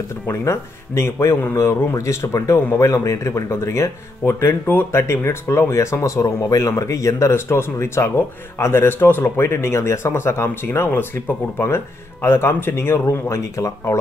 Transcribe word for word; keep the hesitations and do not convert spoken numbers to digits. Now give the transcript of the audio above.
எடுத்துகிட்டு போனீங்கன்னா நீங்கள் போய் உங்கள் ரூம் ரிஜிஸ்டர் பண்ணிட்டு உங்கள் mobile number entry பண்ணிட்டு வந்துடுவீங்க. ஒரு ten to thirty மினிட்ஸ்க்குள்ளே உங்கள் எஸ்எம்எஸ் வரும் உங்கள் மொபைல் நம்பருக்கு. எந்த ரெஸ்ட் ஹவுஸ்னு ரீச் ஆகும் அந்த ரெஸ்ட் ஹவுஸில் போயிட்டு நீங்கள் அந்த எஸ்எம்எஸ்ஸை காமிச்சிங்கன்னா உங்களுக்கு ஸ்லிப்பை கொடுப்பாங்க. அதை காமிச்சு நீங்கள் ரூம் வாங்கிக்கலாம். அவ்வளோ.